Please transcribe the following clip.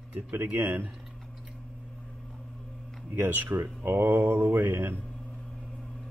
Dip it again. You got to screw it all the way in.